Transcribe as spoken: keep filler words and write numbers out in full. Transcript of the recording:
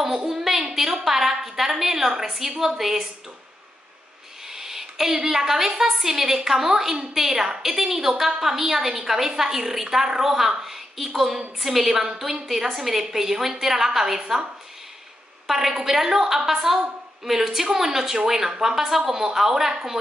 Como un mes entero para quitarme los residuos de esto. El, la cabeza se me descamó entera. He tenido caspa mía de mi cabeza irritada roja y con, se me levantó entera, se me despellejó entera la cabeza. Para recuperarlo han pasado, me lo eché como en Nochebuena, pues han pasado como ahora es como